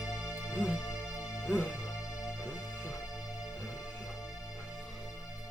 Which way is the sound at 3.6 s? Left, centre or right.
Left.